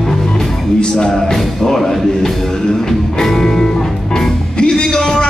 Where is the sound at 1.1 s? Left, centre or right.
Centre.